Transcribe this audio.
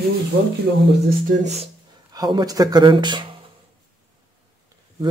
Use 1 kilo ohm resistance, how much the current?